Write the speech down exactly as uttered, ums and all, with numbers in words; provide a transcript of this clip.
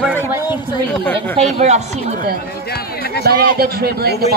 Twenty-three in favor of Simutan. Barredo dribbling the ball.